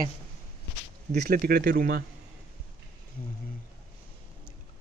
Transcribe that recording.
दिसले तिकडे ते रुमा.